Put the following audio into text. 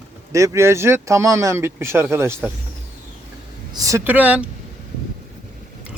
Debriyajı tamamen bitmiş arkadaşlar. Citroen.